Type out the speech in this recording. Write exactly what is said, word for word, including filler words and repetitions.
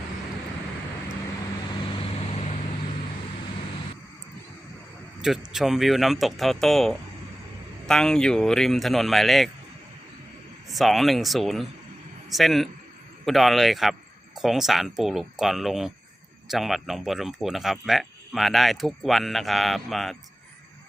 จุดชมวิวน้ำตกเทาโต้ ตั้งอยู่ริมถนนหมายเลข สองหนึ่งศูนย์ เส้นอุดรเลยครับ โค้งสารปูหลุบก่อนลงจังหวัดหนองบัวลำพูนะครับ แวะมาได้ทุกวันนะครับมา